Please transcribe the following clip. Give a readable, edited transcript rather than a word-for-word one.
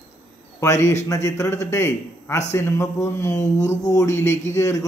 പരീക്ഷണ ചിത്രം എടുത്തിട്ടേ ആ സിനിമ ഇപ്പോൾ 100 കോടിയിലേക്ക് കയറി.